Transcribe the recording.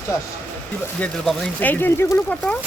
দিয়ে দিলাম আমাদের ইনটেক গেঞ্জি। এই গেঞ্জিগুলো কত?